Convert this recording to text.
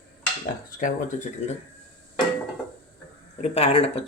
Stove കത്തിച്ചിട്ടുണ്ട്. ഒരു പാനടപ്പത്ത്.